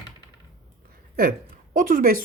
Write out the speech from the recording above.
Evet. 35.